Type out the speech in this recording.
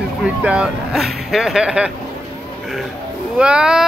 Freaked out. Wow!